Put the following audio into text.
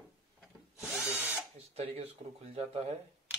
तो देखो इस तरीके से स्क्रू खुल जाता है।